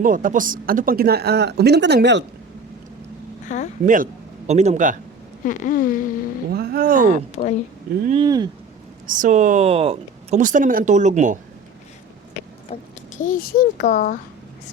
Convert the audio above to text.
Mo. Tapos ano pang uminom ka ng milk. Ha? Milk. Uminom ka. Mm-mm. Wow. Hapon. So, kumusta naman ang tulog mo? Paggising ko,